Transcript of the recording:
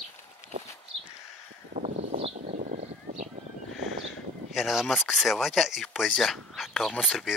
Ya nada más que se vaya y pues ya acabamos el video.